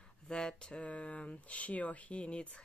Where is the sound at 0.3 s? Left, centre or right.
Centre.